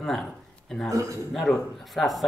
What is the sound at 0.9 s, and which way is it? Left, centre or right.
Speech, right.